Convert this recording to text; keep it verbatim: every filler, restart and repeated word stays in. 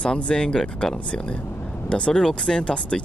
さんぜんえんぐらいかかるんですよね。だからそれろくせんえん足すと。